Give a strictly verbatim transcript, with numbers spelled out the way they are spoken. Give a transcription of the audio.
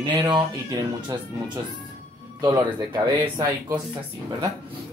Dinero y tienen muchos, muchos dolores de cabeza y cosas así, ¿verdad?